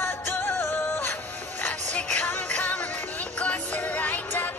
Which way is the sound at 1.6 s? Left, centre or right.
Left.